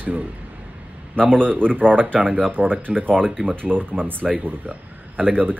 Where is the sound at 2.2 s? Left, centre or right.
Centre.